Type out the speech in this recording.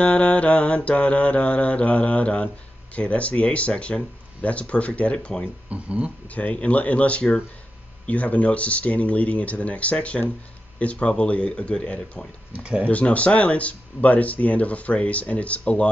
Da da da da da da da da da. Okay, that's the A section. That's a perfect edit point. Okay, unless you have a note sustaining leading into the next section, it's probably a good edit point. Okay. There's no silence, but it's the end of a phrase, and it's a lot.